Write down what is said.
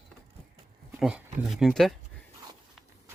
O, zamknięte.